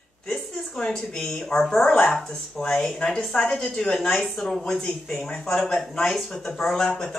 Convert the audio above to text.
This is going to be our burlap display, and I decided to do a nice little woodsy theme. I thought it went nice with the burlap with the